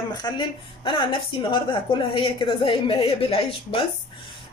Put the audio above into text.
مخلل. أنا عن نفسي النهارده هاكلها هي كده زي ما هي بالعيش بس.